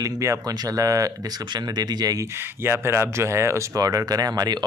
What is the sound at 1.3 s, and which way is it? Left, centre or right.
Speech, right.